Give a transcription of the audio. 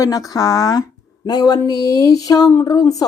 นะคะ ในวันนี้ช่องรุ่งส